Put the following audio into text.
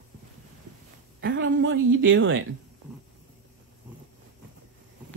Adam, what are you doing?